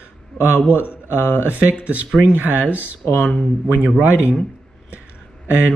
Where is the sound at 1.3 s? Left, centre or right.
Right.